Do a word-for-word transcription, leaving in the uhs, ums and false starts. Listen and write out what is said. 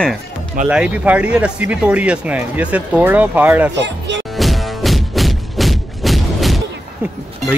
मलाई भी फाड़ी है, रस्सी भी तोड़ी है इसने। ये सिर्फ तोड़ रहा और फाड़ रहा है सब।